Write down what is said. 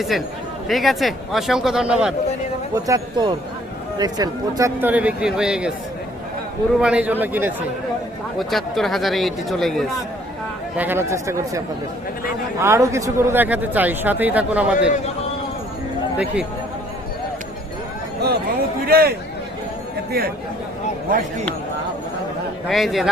ঠিক আছে, অসংখ্য ধন্যবাদ। 75, দেখছেন 75-এ বিক্রি হয়ে গেছে, কুরবানির জন্য কিনেছে, 75,000-এ এটি চলে গেছে। দেখানোর চেষ্টা করছি আপনাদের, আরো কিছু গরু দেখাতে চাই, সাথেই থাকুন আমাদের। দেখি এই যে।